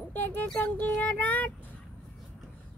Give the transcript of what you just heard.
Kita.